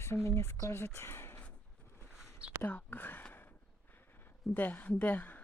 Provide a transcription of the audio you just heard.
Що мені скажуть? Так. Де? Де?